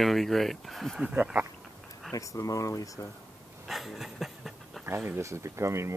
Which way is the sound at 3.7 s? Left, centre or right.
Centre.